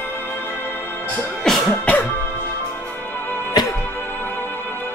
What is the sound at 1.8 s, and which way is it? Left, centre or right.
Music, centre.